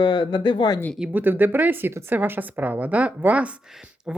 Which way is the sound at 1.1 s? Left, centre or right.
Right.